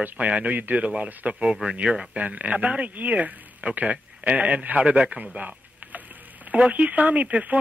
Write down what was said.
As playing? I know you did a lot of stuff over in Europe, and about a year. Okay. And how did that come about? Well, he saw me perform.